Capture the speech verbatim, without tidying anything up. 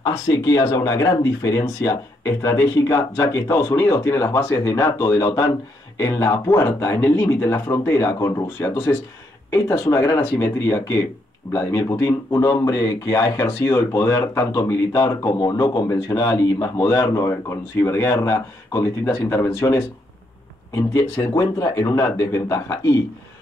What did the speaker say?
Hace que haya una gran diferencia estratégica, ya que Estados Unidos tiene las bases de NATO, de la OTAN, en la puerta, en el límite, en la frontera con Rusia. Entonces, esta es una gran asimetría que Vladimir Putin, un hombre que ha ejercido el poder tanto militar como no convencional y más moderno, con ciberguerra, con distintas intervenciones, se encuentra en una desventaja. Y